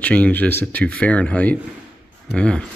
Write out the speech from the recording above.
Change this to Fahrenheit. Yeah.